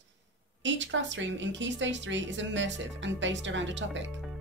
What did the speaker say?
Each classroom in Key Stage 3 is immersive and based around a topic.